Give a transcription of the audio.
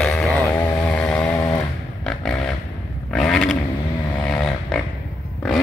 God.